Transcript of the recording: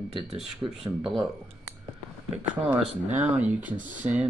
The description below, because now you can send.